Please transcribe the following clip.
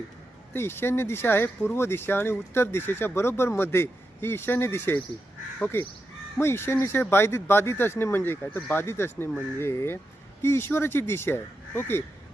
तर ईशान्य दिशा आहे पूर्व दिशा आणि उत्तर दिशेच्या बरोबर मध्ये ही ईशान्य दिशा येते. ओके, मग ईशान्य दिशा बाधित असणे म्हणजे काय? तर बाधित असणे म्हणजे ती ईश्वराची दिशा आहे. ओके.